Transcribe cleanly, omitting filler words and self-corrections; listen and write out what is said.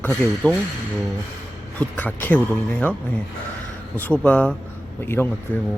붓카케 우동, 뭐 붓카케 우동이네요. 예. 뭐 소바 뭐 이런 것들, 뭐.